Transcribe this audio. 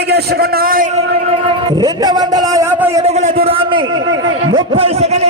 చేసుకున్నాయి. 250 అడుగుల దూరాన్ని 30 సెకండ్ల.